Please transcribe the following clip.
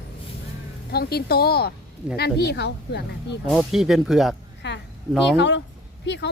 ทองตีนโต เนี่ย นั่นพี่เขาเผือกนะพี่เขา อ๋อพี่เป็นเผือก ค่ะ น้อง พี่เขา